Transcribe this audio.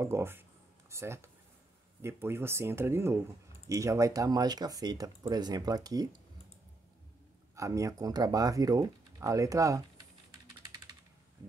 Logoff, certo? Depois você entra de novo e já vai estar a mágica feita. Por exemplo, aqui a minha contrabarra virou a letra A.